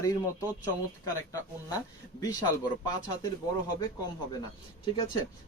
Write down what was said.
মতো চমৎকার একটা ওড়না, বিশাল বড়, 5 হাতের বড় হবে, কম হবে না, ঠিক আছে?